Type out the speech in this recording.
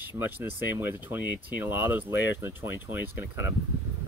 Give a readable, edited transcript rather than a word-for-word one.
Much in the same way as the 2018, a lot of those layers in the 2020 is going to kind of